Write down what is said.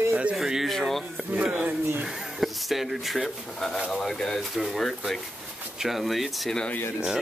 As per usual, you know, it's a standard trip. A lot of guys doing work, like John Leitz, you know, he had his